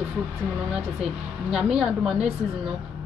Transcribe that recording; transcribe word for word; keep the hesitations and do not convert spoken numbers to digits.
Oak team no, na kyerɛ sɛ Nyame yɛ adom a, next season no.